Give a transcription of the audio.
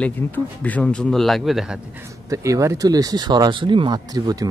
কিন্তু ভীষণ সুন্দর লাগবে দেখাতে। তো এবারে চলে এসেছি সরাসরি মাতৃ প্রতিমা।